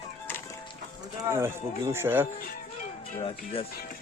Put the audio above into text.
Evet, bu gümüş ayak. Böyle açacağız.